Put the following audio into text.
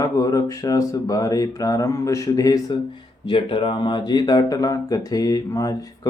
गोरक्षास बारे प्रारंभ शुधेस. जठरा माझी दाटला कथे.